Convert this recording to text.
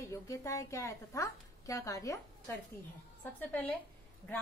योग्यताएं क्या है तथा क्या कार्य करती है। सबसे पहले।